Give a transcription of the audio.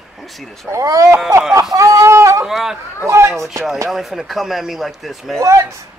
Let me see this right here. Oh, what? With y'all? Y'all ain't finna come at me like this, man. What?